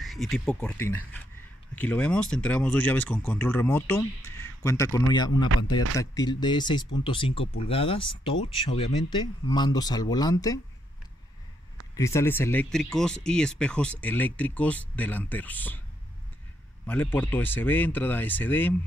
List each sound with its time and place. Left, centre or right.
0.0 s speech: centre
11.9 s speech: centre
16.8 s speech: centre